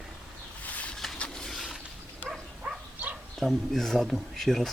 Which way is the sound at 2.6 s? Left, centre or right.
Right.